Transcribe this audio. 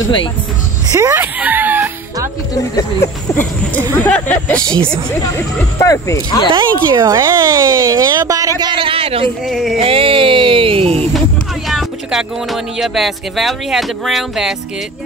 The plates. I'll keep the mucus relief. Jesus. Perfect. Yeah. Thank you. Hey, everybody got an item. Hey. What you got going on in your basket? Valerie had the brown basket.